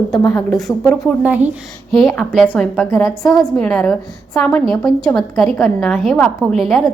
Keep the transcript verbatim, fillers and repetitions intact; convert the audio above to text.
कोणतं महागडं सुपरफूड नाही, हे आपल्या स्वयंपाकघरात सहज मिळणारं सामान्य पण चमत्कारिक अन्न आहे. वाफवलेल्या.